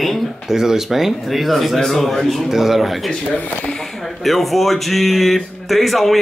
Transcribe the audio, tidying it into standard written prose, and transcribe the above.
3-2 paiN. 3-0 Red. 3-0 Red. Eu vou de 3-1.